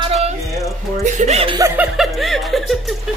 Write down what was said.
Yeah, of course. You know you one of my favorite models.